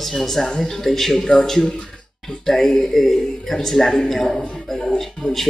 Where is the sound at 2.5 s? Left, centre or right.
Centre.